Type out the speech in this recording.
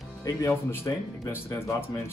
Ik ben Jan van der Steen, ik ben student watermanagement.